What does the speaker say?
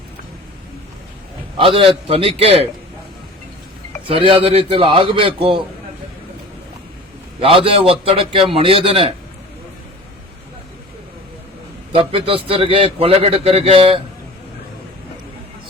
ಆದರೆ ತನಿಖೆ ಸರಿಯಾದ ರೀತಿಯಲ್ಲಿ ಆಗಬೇಕು. ಯಾವುದೇ ಒತ್ತಡಕ್ಕೆ ಮಣಿಯದೇನೆ ತಪ್ಪಿತಸ್ಥರಿಗೆ, ಕೊಲೆಗಡುಕರಿಗೆ.